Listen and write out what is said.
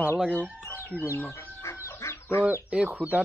ভাল লাগে, কি কৰিম ন। তো এই খুঁটা।